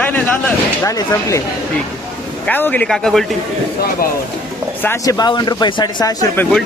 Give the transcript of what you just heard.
काय नाही झालं. झाले, संपले. ठीक आहे. काय हो गेली काका गोल्टी? 652 रुपये, 650 रुपये गोल्टी.